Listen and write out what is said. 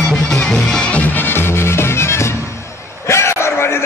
¡Qué barbaridad!